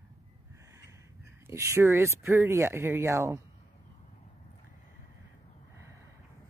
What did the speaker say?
It sure is pretty out here, y'all.